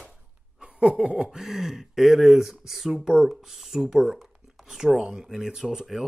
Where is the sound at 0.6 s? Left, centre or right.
Right.